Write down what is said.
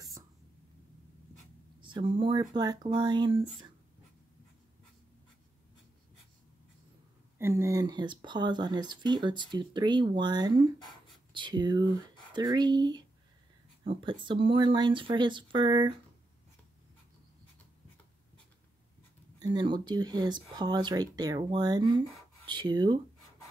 Some more black lines. And then his paws on his feet. Let's do 3, 1, 2, 3. I'll put some more lines for his fur. And then we'll do his paws right there. 1, 2.